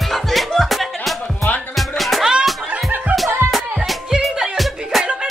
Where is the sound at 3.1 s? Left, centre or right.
Right.